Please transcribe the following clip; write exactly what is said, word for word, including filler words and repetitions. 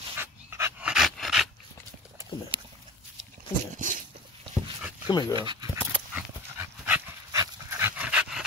Come here. Come here. Come here, girl.